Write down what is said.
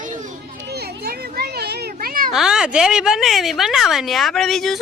હા, જેવી બને એવી બનાવવાની આપણે, બીજું.